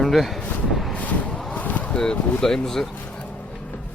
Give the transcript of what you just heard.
Şimdi buğdayımızı.